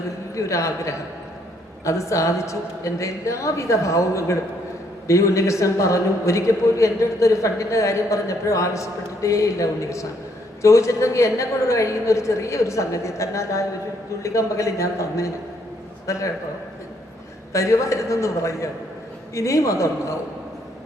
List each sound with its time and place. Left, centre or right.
0.3 s a man's voice: left
17.5 s a man's voice: left